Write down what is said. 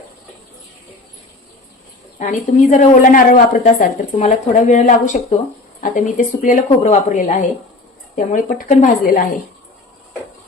आणि तुम्ही जर ओला नारळ वापरत असाल तर तुम्हाला थोडा वेळ लागू शकतो. आता मी ते सुकलेलं खोबरं वापरलेलं आहे, त्यामुळे पटकन भाजलेलं आहे.